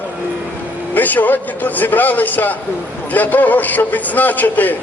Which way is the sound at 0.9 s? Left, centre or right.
Left.